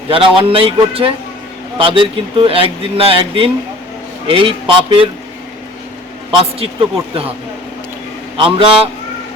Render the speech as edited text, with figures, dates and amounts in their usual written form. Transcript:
যারা অন্যায় করছে তাদের কিন্তু একদিন না একদিন এই পাপের প্রায়শ্চিত্ত করতে হবে। আমরা।